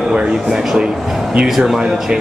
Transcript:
Where you can actually use your mind to change.